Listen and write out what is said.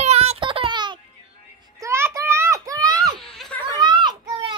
Correct, correct. Correct, correct, correct. Correct, correct.